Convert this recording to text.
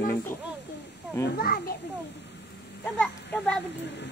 Coba adek berdiri. Coba, coba berdiri.